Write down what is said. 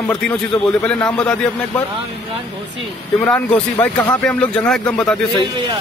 Number तीनों चीजें बोल दिए। पहले नाम बता दिए अपने एक बार। इमरान घोसी। इमरान घोसी भाई, कहाँ पे हम लोग जगह एकदम बता दिए सही।